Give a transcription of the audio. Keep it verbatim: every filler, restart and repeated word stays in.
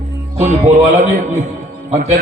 कोणी बोलवायला बी येत नाही आणि त्या.